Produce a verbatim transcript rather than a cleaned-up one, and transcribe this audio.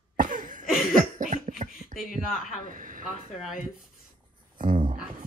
They do not have authorized Oh. access.